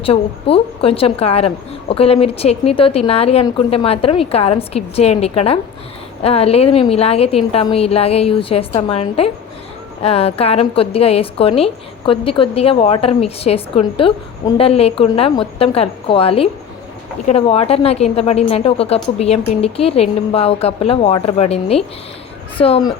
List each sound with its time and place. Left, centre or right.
0.0 s a woman's voice: left